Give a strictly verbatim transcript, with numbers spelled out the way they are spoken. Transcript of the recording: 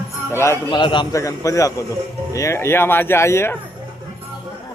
चला, तुम्हाला आता आमचा गणपती दाखवतो. हे हे माझी आई आहे.